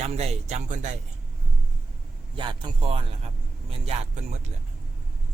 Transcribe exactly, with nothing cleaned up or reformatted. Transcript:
จำได้จำเพิ่นได้ ญาติทั้งพ่อนั่นแหละครับแม่นญาติเพิ่นหมดแหละ